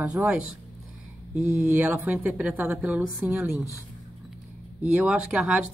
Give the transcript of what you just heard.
Tapajós, e ela foi interpretada pela Lucinha Lins. E eu acho que a rádio